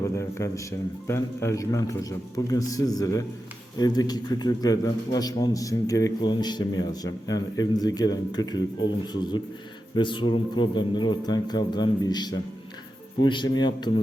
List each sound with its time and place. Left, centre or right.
0.2 s a man's voice: centre
9.9 s speech: centre